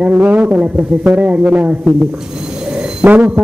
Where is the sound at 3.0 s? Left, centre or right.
Right.